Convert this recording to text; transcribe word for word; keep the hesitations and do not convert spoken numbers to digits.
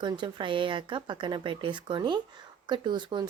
కొంచెం ఫ్రై అయ్యాక పక్కన పెట్టేసుకొని ఒక టూ స్పూన్స్.